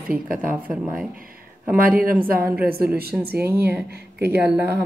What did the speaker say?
तौफ़ीक़ अता फ़रमाए। हमारी रमज़ान रेज़ोल्यूशंस यही हैं कि या अल्लाह।